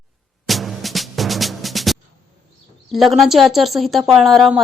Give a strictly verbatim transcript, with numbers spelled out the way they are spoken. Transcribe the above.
लग्नाची आचारसंहिता पाळणारा.